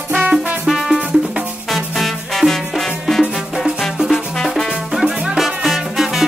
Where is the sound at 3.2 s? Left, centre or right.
Centre.